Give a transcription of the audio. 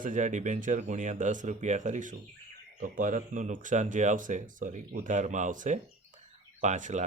હજાર ડિબેન્ચર ગુણ્યા 10 રૂપિયા કરીશું તો પરતનું નુકસાન જે આવશે, સોરી, ઉધારમાં આવશે 5 લાખ.